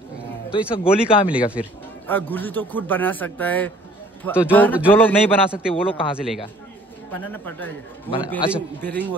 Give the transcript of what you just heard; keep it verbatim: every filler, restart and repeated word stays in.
तो इसका गोली कहाँ मिलेगा फिर? आ, गोली तो खुद बना सकता है। तो जो जो लोग नहीं बना सकते वो लोग कहाँ से लेगा? बनाना पड़ता है। बना, अच्छा। बेरिंग।